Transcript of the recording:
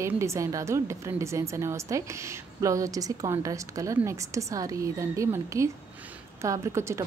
Design రాదు, different designs అనేవి వస్తాయి. బ్లౌజ్ వచ్చేసి contrast colour. Next sorry ఇదండి. మనకి ఫ్యాబ్రిక్ వచ్చేటప్పుడు.